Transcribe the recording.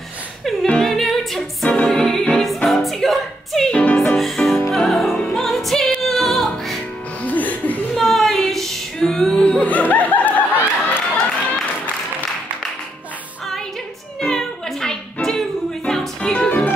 No, no, no, don't squeeze. Monty, you're a tease. Oh, Monty, look, my shoe. I don't know what I'd do without you.